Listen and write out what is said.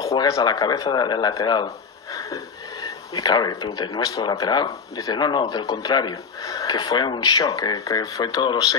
Juegas a la cabeza del lateral. Y claro, yo pregunté: "¿Nuestro lateral?". Dice: "No, no, del contrario", que fue un shock, que fue todos los